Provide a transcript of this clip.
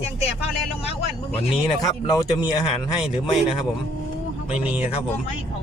เสียงแต่เฝ้าแล้วลงมาอ้วน วันนี้นะครับเราจะมีอาหารให้หรือไม่นะครับผม ไม่มีนะครับผม เขา